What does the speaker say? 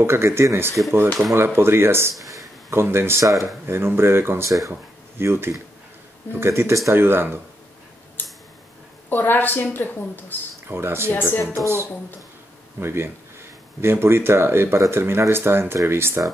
Poca que tienes, ¿cómo la podrías condensar en un breve consejo y útil? Lo que a ti te está ayudando. Orar siempre juntos. Orar siempre y hacer juntos. Todo juntos. Muy bien. Bien, Purita, para terminar esta entrevista,